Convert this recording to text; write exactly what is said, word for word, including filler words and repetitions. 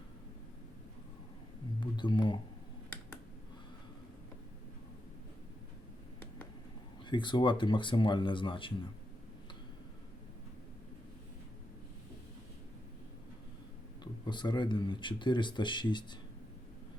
Будемо фіксувати максимальне значення. Тут посередині чотириста шість.